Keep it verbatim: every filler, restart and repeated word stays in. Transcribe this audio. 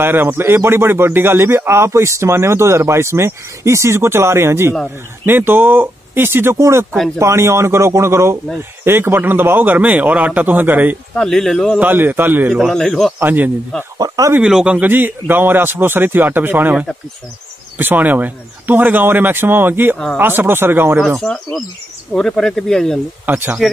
रहा मतलब ये बड़ी बड़ी बड़ी गल है भी आप इस जमाने में दो हज़ार बाईस में इस चीज को चला रहे हैं जी। नहीं तो इस चीज को कौन पानी ऑन करो कौन करो, एक बटन दबाओ घर में और आटा तो घरे ताली ले लो, ताली ताली ले लो, ले लो। हाँ जी हाँ जी। और अभी भी लोग अंकल जी गाँव वाले आस पड़ोस थी आटा पिसवाने हुए पिसवाने हुए तुम्हारे गाँव वाले मैक्सिमम है कि आस पड़ोस गाँव वाले और परे भी आ जाते। अच्छा।